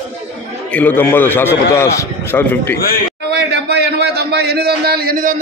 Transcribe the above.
750, 750, 750. 60, 70, 80, 90, 800, 800.